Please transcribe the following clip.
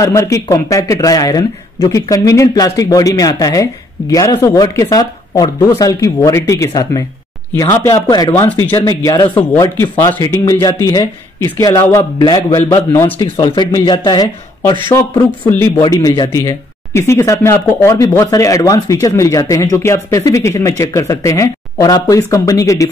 Armour की compact dry iron जो कि convenient plastic body में आता है 1100 वॉट के साथ और 2 साल की वारंटी के साथ में। यहाँ पे आपको एडवांस फीचर में 1100 वॉट की फास्ट हीटिंग मिल जाती है। इसके अलावा ब्लैक वेलबर्ग non stick sulphate मिल जाता है और shock proof fully body मिल जाती है। इसी के साथ में आपको और भी बहुत सारे एडवांस फीचर्स मिल जाते हैं जो कि आप स्पेसिफिकेशन में चेक कर सकते हैं। और आपको इस कंपनी के